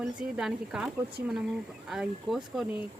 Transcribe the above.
మొలిచి దానికి కాపు వచ్చి మనము అవి కోసుకొని.